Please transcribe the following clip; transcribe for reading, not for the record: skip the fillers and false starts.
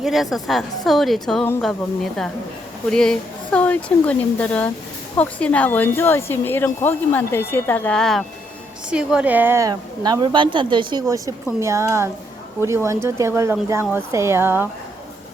이래서 서울이 좋은가 봅니다. 우리 서울 친구님들은 혹시나 원주 오시면 이런 고기만 드시다가 시골에 나물 반찬 드시고 싶으면 우리 원주 대골농장 오세요.